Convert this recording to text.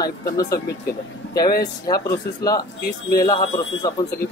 आयुक्तांना सबमिट केलं. त्यावेळेस ह्या प्रोसेसला 30 मेला हा प्रोसेस आपण सगळी.